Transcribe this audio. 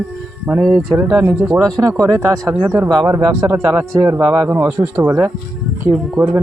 মানে এই ছেলেটা নিজে পড়াশোনা করে, তার সাথে সাথে ওর বাবার ব্যবসাটা চালাচ্ছে। ওর বাবা এখন অসুস্থ বলে কি করবে।